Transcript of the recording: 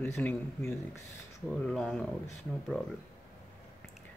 Listening music for long hours, no problem.